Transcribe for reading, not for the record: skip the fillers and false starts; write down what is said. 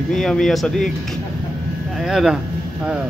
Mia Mia Sadiq. Ayan na.